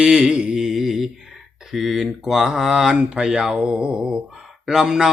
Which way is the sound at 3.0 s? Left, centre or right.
Centre.